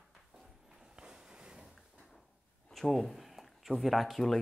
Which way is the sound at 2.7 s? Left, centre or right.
Centre.